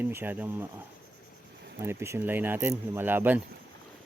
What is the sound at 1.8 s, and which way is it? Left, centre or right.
Speech, centre.